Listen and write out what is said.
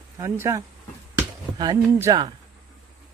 앉아. 앉아.